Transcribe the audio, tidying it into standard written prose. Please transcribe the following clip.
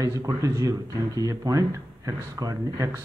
Is equal to 0, क्योंकि ये point x.